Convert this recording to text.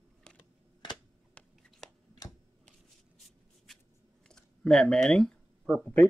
Matt Manning, purple paper.